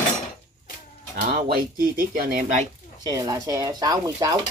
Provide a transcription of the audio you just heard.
Đó, quay chi tiết cho anh em đây. Xe là xe 66.